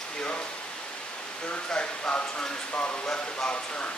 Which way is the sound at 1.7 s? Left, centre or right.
Left.